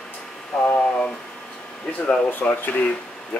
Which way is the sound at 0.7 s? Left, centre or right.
Left.